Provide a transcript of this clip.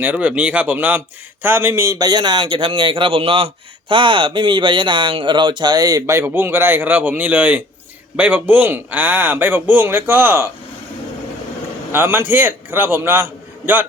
ในรูปแบบนี้ครับผมเนาะถ้าไม่มีใบยะนางจะทำไงครับผมเนาะถ้าไม่มีใบยะนางเราใช้ใบผักบุ้งก็ได้ครับผมนี่เลย ใบผักบุ้งใบผักบุ้งแล้วก็ มันเทศครับผมเนาะยอด